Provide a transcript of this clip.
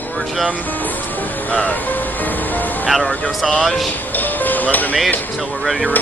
Gorge them, add our dosage, and let them age until we're ready to